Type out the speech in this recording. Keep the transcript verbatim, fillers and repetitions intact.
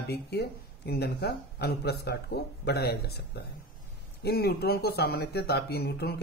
नाभिकीय ईंधन का अनुप्रस्थ काट को बढ़ाया जा सकता है। इन न्यूट्रॉन को सामान्यतः तापीय न्यूट्रॉन।